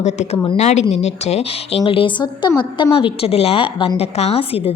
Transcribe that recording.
முகத்துக்கு முன்னாடி நின்றுட்டு எங்களுடைய சொத்தை மொத்தமாக விற்றதில் வந்த காசு இது.